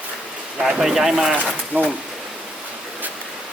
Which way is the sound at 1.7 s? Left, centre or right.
Right.